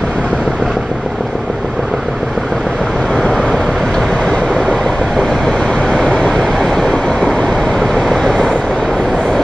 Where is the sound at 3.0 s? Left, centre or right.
Centre.